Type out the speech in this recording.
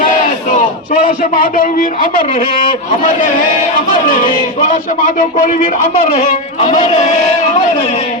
1600 महादेव वीर अमर रहे, अमर रहे, अमर रहे. 1600 महादेव कोळी वीर अमर रहे, अमर रहे, अमर रहे.